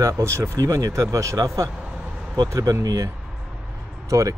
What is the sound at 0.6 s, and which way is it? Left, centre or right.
Speech, right.